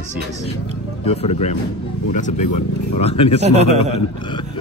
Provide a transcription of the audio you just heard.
Yes. Do it for the gram. Oh, that's a big one. Hold on, I need a smaller one.